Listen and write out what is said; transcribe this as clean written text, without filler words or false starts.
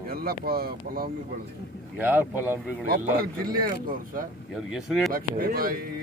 ಎಲ್ಲ ಫಲಾನುಭವಿಗಳು. ಯಾರು ಫಲಾನುಭವಿಗಳು ಎಲ್ಲ? ಕೊಪ್ಪಳ ಜಿಲ್ಲೆ ಹೇಳ್ತವ್ರು ಸರ್. ಯಾರ್ ಹೆಸರು? ಲಕ್ಷ್ಮೀಬಾಯಿ.